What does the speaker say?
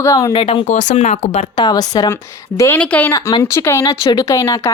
ఉండటం కోసం నాకు భర్త అవసరం. దేనికైనా మంచికైనా చెడుకైనా.